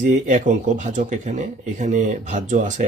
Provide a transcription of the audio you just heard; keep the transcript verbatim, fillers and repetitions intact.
যে এক অঙ্ক ভাজক, এখানে এখানে ভাজ্য আছে।